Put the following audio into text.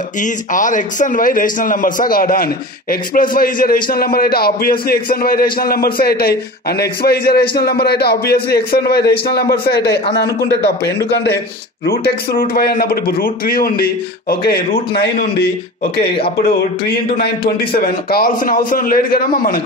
ఈ are x and y rational numbers కాదా అని. X plus y is rational number అయితే obviously x and y rational numbers అవుతాయి, and x y is rational number అయితే obviously x and y rational numbers అవుతాయి అని అనుకుంటే తప్పు. ఎందుకంటే root X root why అన్నప్పుడు ఇప్పుడు రూట్ 3 ఉంది, ఓకే, రూట్ 9 ఉంది, ఓకే, అప్పుడు 3 into 9 27 కావాల్సిన అవసరం లేదు కదమ్మా మనకు.